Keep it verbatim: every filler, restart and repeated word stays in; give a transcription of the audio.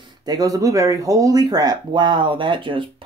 There goes the blueberry. Holy crap. Wow, that just